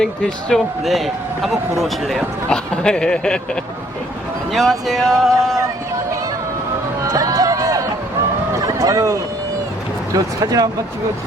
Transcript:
되시죠? 네, 한번 보러 오실래요? 아, 예. 안녕하세요. 아유, 저 사진 한번 찍어.